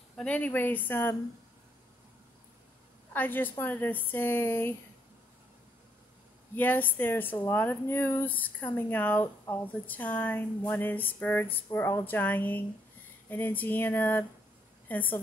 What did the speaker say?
But anyways, I just wanted to say, yes, there's a lot of news coming out all the time. One is birds were all dying in Indiana, Pennsylvania.